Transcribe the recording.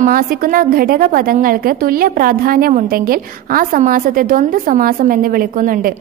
സമാസിക്കുന്ന ഘടകപദങ്ങൾക്ക് തുല്യ പ്രാധാന്യമുണ്ടെങ്കിൽ ആ സമാസത്തെ ദ്വന്ദ്വ സമാസം എന്ന് വിളിക്കുന്നുണ്ട്.